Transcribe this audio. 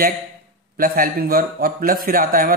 Plus helping verb और plus फिर आता है हमारा।